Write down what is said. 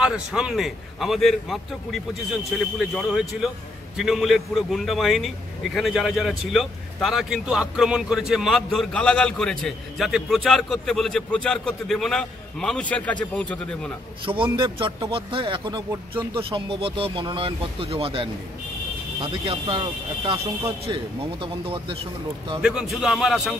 সামনে আমাদের মাত্র 20-25 জন ছেলেপুলে জড়ো হয়েছিল। তৃণমূলের পুরো গুন্ডা বাহিনী এখানে যারা যারা ছিল তারা কিন্তু আক্রমণ করেছে, মারধর, গালাগাল করেছে, যাতে প্রচার করতে বলেছে, প্রচার করতে দেব না, মানুষের কাছে পৌঁছতে দেব না। শোভনদেব চট্টোপাধ্যায় এখনো পর্যন্ত সম্ভবত মনোনয়নপত্র জমা দেননি, তাতে কি আপনার একটা আশঙ্কা হচ্ছে মমতা বন্দ্যোপাধ্যায়ের সঙ্গে লড়তে হবে? দেখুন, শুধু আমার আশঙ্কা।